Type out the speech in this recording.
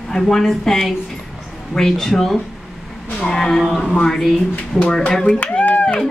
I want to thank Rachel and Marty for everything that they